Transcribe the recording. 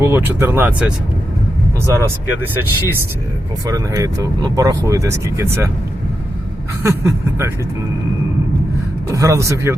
Було 14, ну, зараз 56 по Фаренгейту. Ну, порахуйте, скільки це. Навіть ну, градусів.